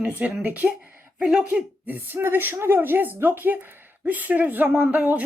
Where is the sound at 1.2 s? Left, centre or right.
Centre.